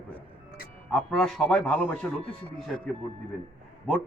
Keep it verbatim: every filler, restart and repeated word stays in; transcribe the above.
আপনারা সবাই ভালোবাসে লতিফ সিদ্দিকী সাহেবকে ভোট দিবেন। ভোট।